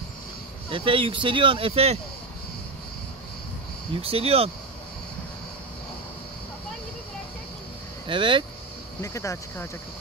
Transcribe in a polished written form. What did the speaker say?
Efe yükseliyorsun Efe. Yükseliyorsun. Evet. Ne kadar çıkaracak?